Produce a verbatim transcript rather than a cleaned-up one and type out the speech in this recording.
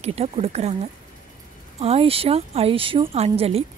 கிட்ட கொடுக்குறாங்க. ஆயிஷா, ஐஷு, அஞ்சலி.